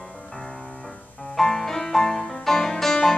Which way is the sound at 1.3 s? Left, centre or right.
Centre.